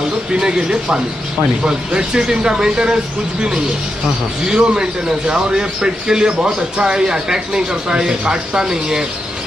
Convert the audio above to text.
तो पीने के लिए पानी। पानी। बस, that's it. इनका मेंटेनेंस कुछ भी नहीं है। हाँ हाँ। जीरो मेंटेनेंस है। और ये पेट के लिए बहुत अच्छा है, ये अटैक नहीं करता है, ये काटता नहीं है।